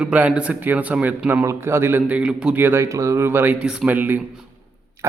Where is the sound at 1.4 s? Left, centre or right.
Right.